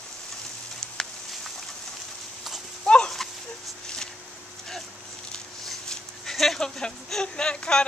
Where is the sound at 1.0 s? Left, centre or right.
Centre.